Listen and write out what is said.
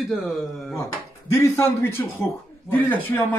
ديري ساندويتش لخوك، ديري له شوية.